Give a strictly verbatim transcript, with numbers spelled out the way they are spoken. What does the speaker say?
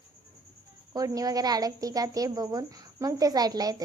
ओढणी वगैरे अडकती का ते बघून मग ते साईडला येते.